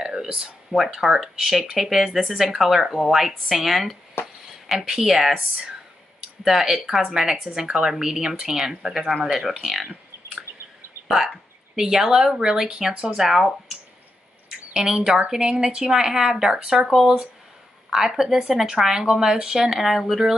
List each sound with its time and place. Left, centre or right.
0.0 s a sound: centre
0.7 s speech: centre
4.2 s a sound: left
4.7 s speech: centre
6.4 s speech: centre
11.1 s speech: centre; by 13.2 s right
13.2 s speech: centre
14.7 s speech: centre
18.0 s speech: centre